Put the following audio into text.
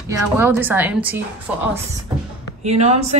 Yeah, well, these are empty for us. You know what I'm saying?